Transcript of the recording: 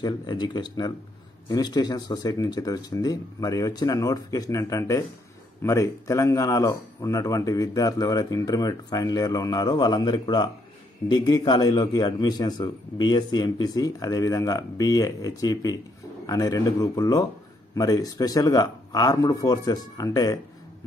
Educational institution society నుంచి అయితే వచ్చింది. మరి వచ్చిన నోటిఫికేషన్ ఏంటంటే, మరి తెలంగాణలో ఉన్నటువంటి విద్యార్థులు ఎవరైతే ఇంటర్మీడియట్ ఫైనల్ ఇయర్లో ఉన్నారో వాళ్ళందరికీ కూడా డిగ్రీ కాలేజీలోకి admissions BSc MPC, అదేవిధంగా బీఏ హెచ్ఈపి అనే రెండు గ్రూపుల్లో మరి స్పెషల్గా ఆర్మ్డ్ ఫోర్సెస్ అంటే